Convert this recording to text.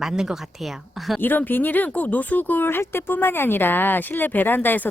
맞는 것 같아요. 이런 비닐은 꼭 노숙을 할 때뿐만이 아니라 실내 베란다에서.